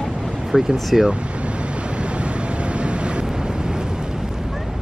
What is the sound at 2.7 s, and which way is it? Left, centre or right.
Vehicle, right.